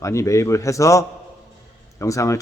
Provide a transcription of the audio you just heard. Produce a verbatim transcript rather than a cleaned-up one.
많이 매입을 해서 영상을.